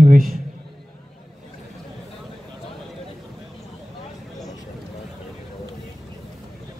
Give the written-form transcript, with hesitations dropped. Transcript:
Wish.